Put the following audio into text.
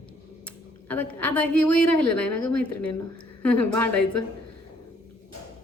आता आता हे वय राहिलं नाही ना ग मैत्रिणींना भांडायचं.